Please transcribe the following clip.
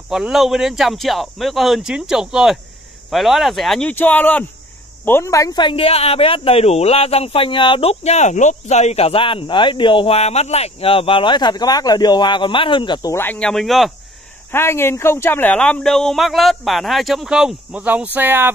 Còn lâu mới đến 100 triệu, mới có hơn 90 rồi. Phải nói là rẻ như cho luôn. 4 bánh phanh đĩa ABS đầy đủ, la răng phanh đúc nhá, lốp dày cả dàn. Đấy, điều hòa mát lạnh. Và nói thật các bác là điều hòa còn mát hơn cả tủ lạnh nhà mình cơ. 2005 Daewoo Mark bản 2.0, một dòng xe.